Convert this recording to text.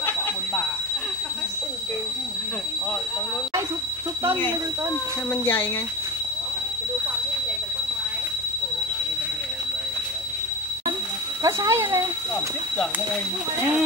บนบ่า ให้ทุกต้นทุกต้น ให้มันใหญ่ไง ก็ใช่อะไร